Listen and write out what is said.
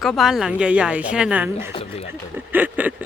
ก็บ้านหลังใหญ่ ๆ แค่นั้น Something.